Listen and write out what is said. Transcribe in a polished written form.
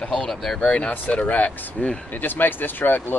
The hold up there, very nice set of racks. Yeah. It just makes this truck look.